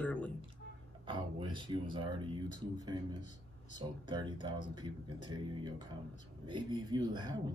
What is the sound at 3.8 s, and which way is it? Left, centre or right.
Speech, centre.